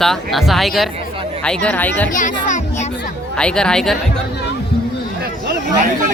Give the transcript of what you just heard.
असा हाय कर, हाय कर, हाय कर, हाय कर, हाय कर.